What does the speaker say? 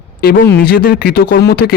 এবং নিজেদের কৃতকর্ম থেকে।